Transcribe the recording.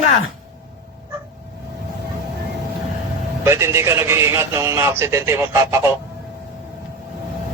Ka. Ba't hindi ka nag-iingat nung maaksidente mo, papa ko?